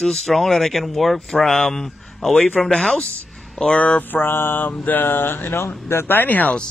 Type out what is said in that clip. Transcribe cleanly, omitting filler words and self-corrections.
Too strong that I can work from away from the house or from the, you know, the tiny house.